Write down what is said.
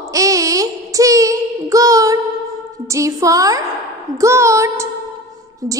A T, goat. G for goat. G.